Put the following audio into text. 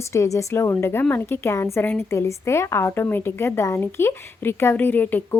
స్టేజెస్లో ఉండగా మనకి క్యాన్సర్ అని తెలిస్తే ఆటోమేటిక్గా దానికి రికవరీ రేట్ ఎక్కువ.